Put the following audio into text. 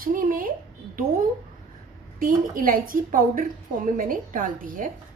चाशनी में 2-3 इलायची पाउडर फॉर्म में मैंने डाल दी है।